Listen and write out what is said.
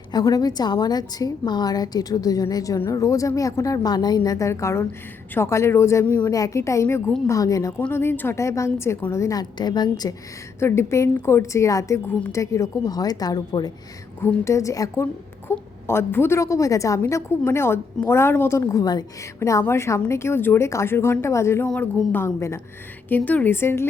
এখন আমি চা বানাচ্ছি মা আর টেটু দুজনের জন্য। রোজ আমি এখন আর বানাই না, তার কারণ সকালে রোজ আমি মানে একই টাইমে ঘুম ভাঙে না, কোনো দিন 6টায় ভাঙছে, কোনো দিন 8টায় ভাঙছে। তো ডিপেন্ড করছে রাতে ঘুমটা কীরকম হয় তার উপরে। ঘুমটা যে এখন খুব অদ্ভুত রকম হয়ে গেছে। আমি না খুব মানে মরার মতন ঘুমাই, মানে আমার সামনে কেউ জোরে কাসর ঘন্টা বাজালেও আমার ঘুম ভাঙবে না। কিন্তু রিসেন্টলি।